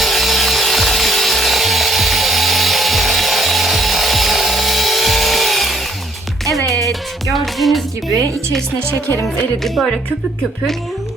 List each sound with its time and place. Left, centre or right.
0.0 s wood: centre
6.7 s music: right
7.3 s music: centre
9.6 s speech: centre